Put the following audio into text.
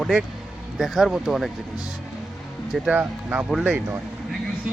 অনেক দেখার মতো অনেক জিনিস, যেটা না বললেই নয়।